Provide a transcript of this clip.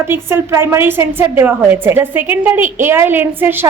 Megapixel primary sensor দেওয়া হয়েছে, যা সেকেন্ডারি এআই লেন্সের।